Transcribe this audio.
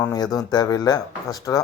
எதுவும் தேவையில்லை. ஃபஸ்ட்டு.